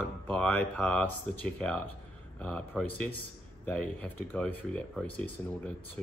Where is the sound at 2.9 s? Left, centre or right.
Right.